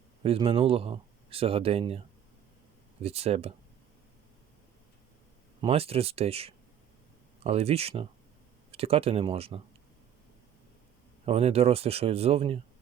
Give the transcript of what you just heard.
Від минулого, сьогодення, від себе. Майстри з втеч, але вічно втікати не можна. Вони дорослішають зовні.